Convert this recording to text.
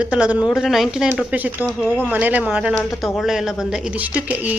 ಇರುತ್ತಲ್ಲ, ಅದು ನೋಡಿದ್ರೆ 99 ರುಪೀಸ್ ಇತ್ತು. ಹೋಗೋ ಮನೇಲೇ ಮಾಡೋಣ ಅಂತ ತೊಗೊಳ್ಳೇ ಎಲ್ಲ ಬಂದೆ. ಇದಿಷ್ಟಕ್ಕೆ ಈ.